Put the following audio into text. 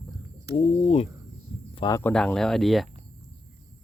อู้ย ฟ้าก็ดังแล้วไอเดีย